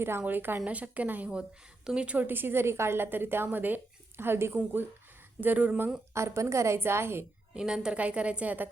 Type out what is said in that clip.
रांगोळी काढणं शक्य नाही होत. तुम्ही छोटीशी जरी काढला तरी त्यामध्ये हळदी कुंकू जरूर मग अर्पण करायचं आहे. आणि नंतर काय करायचं आहे आता?